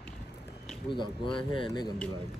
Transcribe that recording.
We gonna go in here and they gonna be like,